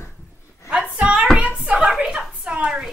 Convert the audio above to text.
I'm sorry, I'm sorry, I'm sorry.